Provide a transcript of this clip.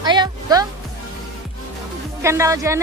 Ayo, go. Kendall Jenner.